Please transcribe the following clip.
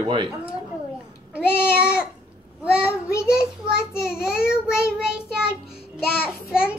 White. Well, we just watched a little white shark that swims.